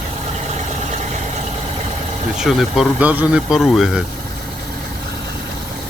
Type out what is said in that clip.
Нічого не пару, навіть не парує геть.